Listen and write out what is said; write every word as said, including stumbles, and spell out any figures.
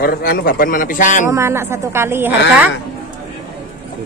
Anu baban mana pisan? Oh, manak satu kali. Harga? Nah.